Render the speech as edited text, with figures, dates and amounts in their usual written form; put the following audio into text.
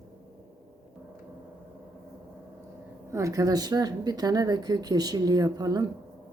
Arkadaşlar bir tane de kök yeşilliği yapalım.